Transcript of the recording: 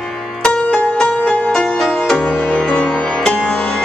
(no speech)